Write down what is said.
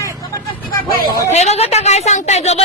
हे बघा, त्या काय सांगताय जबर.